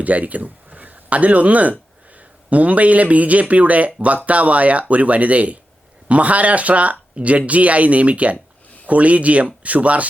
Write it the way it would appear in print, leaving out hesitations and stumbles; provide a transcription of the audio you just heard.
വിചാരിക്കുന്നു. അതിലൊന്ന്, മുംബൈയിലെ BJPയുടെ വക്താവായ ഒരു വനിതയെ മഹാരാഷ്ട്ര ജഡ്ജിയായി നിയമിക്കാൻ കൊളീജിയം ശുപാർശ.